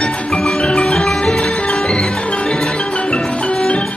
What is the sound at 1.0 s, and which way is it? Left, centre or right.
Music, centre.